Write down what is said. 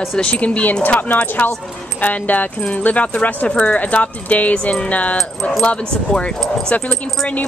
So that she can be in top-notch health and can live out the rest of her adopted days with love and support. So if you're looking for a new